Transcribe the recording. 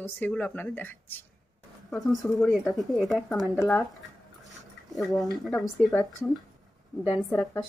তো সেগুলো আপনাদের দেখাচ্ছি। প্রথম শুরু করি এটা থেকে। এটা একটা ম্যান্ডালা আর্ট এবং এটা বুঝতেই পারছেন ড্যান্সের একটা।